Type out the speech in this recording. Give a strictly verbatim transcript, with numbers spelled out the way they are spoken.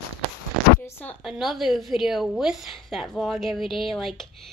Do some, another video with that vlog every day, like.